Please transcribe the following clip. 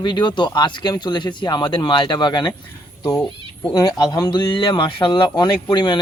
Video. তো আজকে আমি চলে এসেছি আমাদের মালটা বাগানে। তো আলহামদুলিল্লাহ মাশাআল্লাহ অনেক পরিমাণে।